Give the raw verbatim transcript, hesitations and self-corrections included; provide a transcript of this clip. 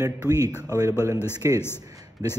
Tweak available in this case. This